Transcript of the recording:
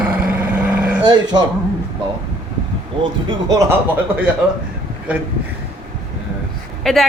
এই সর বাবা, ও তুই ঘোড়া ভয় পাই। এই দেখ।